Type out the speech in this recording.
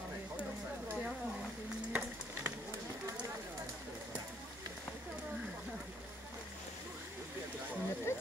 Tie akmentiņi ir.